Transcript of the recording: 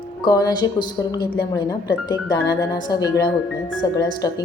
Corn असे कुस्करून घेतल्यामुळे ना प्रत्येक दाना दाना असा वेगळा होत नाही, सगळ्या स्टफिंग.